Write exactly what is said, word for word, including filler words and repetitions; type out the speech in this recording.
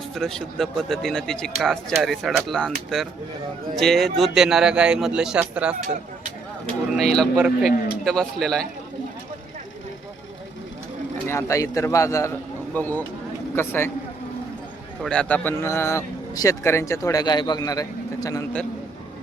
शास्त्र शुद्ध पद्धतीनं तिची कास, चारी सडातलं अंतर, जे दूध देणाऱ्या गायीमधलं शास्त्र असतं, पूर्ण हिला परफेक्ट बसलेलं आहे. आणि आता इतर बाजार बघू कसं आहे. थोड्या आता आपण अं, शेतकऱ्यांच्या थोड्या गाय बघणार आहे त्याच्यानंतर.